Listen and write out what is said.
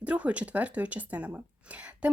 Другою, четвертою частинами. Тема